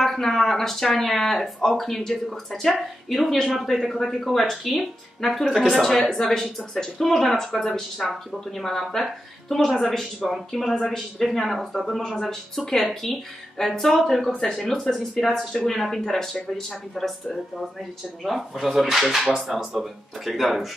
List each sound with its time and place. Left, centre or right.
0.0 s speech: centre
14.8 s speech: centre
15.2 s speech: centre